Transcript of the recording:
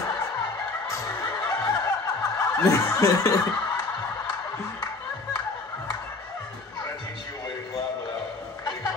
Can I teach you a way to clap without hitting